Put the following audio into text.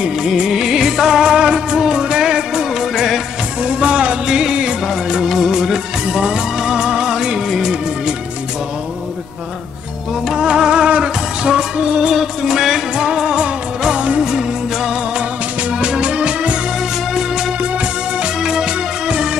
তাৰ সুৰে সুৰে পূবালী বায়ুৰ বাঁহী। বৰ্ষা তোমাৰ চকুত মেঘৰ।